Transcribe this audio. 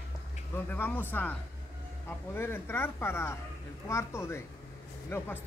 Donde vamos a poder entrar para el cuarto de los pastores.